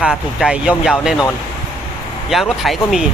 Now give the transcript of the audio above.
คาถูกใจย่อมเยาแน่นอน ยางรถไถก็มี